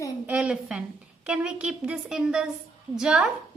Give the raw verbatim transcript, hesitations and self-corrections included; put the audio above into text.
Elephant. Can we keep this in the jar?